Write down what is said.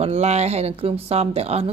បន្លែហើយនិងគ្រឿងផ្សំទាំងអស់ហ្នឹង។